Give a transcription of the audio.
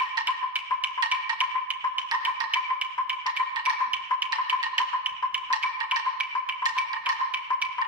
(no speech)